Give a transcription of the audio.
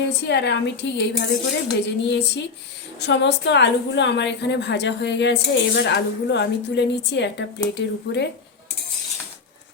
আর আমি ঠিক এইভাবে করে ভেজে নিয়েছি। সমস্ত আলুগুলো আমার এখানে ভাজা হয়ে গেছে। এবার আলুগুলো আমি তুলে নিচ্ছি একটা প্লেটের উপরে।